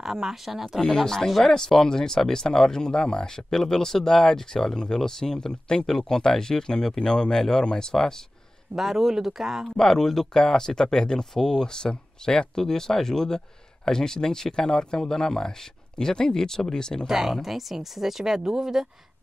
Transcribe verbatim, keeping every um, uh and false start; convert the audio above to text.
A marcha, né? A troca da marcha. Isso, Tem várias formas da gente saber se está na hora de mudar a marcha. Pela velocidade, que você olha no velocímetro, tem pelo contagiro, que na minha opinião é o melhor, o mais fácil. Barulho do carro. Barulho do carro, se está perdendo força, certo? Tudo isso ajuda a gente identificar na hora que está mudando a marcha. E já tem vídeo sobre isso aí no canal, né? tem, Tem sim. Se você tiver dúvida,